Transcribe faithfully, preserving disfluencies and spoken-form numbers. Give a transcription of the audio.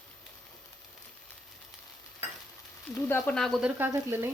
दूध आपण अगोदर का घातलं नाही?